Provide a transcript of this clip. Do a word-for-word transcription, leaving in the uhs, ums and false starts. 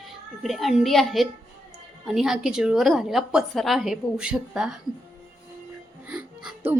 इकडे अंडी आहेत आणि हा किचनवर झालेला पसारा आहे, बघू शकता. तो.